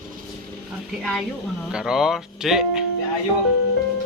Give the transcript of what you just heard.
Karo Dek Ayu ngono. Karo Dek Dek Ayu.